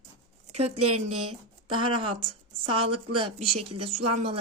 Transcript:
Köklerini daha rahat, sağlıklı bir şekilde sulanmalarını.